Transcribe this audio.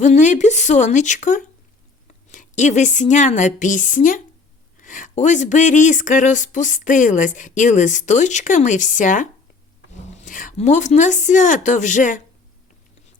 В небі сонечко і весняна пісня. Ось берізка розпустилась і листочками вся, мов на свято вже.